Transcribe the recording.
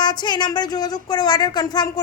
আছে, এই নাম্বারে যোগাযোগ করে অর্ডার কনফার্ম।